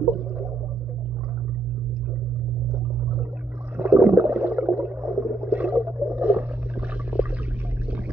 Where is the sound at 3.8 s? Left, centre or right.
Right.